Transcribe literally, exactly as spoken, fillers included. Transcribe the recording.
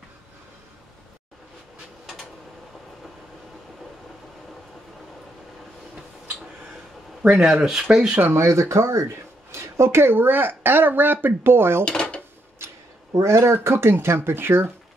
Ran out of space on my other card. Okay, we're at, at a rapid boil. We're at our cooking temperature.